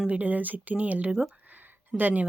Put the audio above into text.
ವೀಡಿಯೋದಲ್ಲಿ ಸಿಗ್ತೀನಿ. ಎಲ್ರಿಗೂ ಧನ್ಯವಾದ.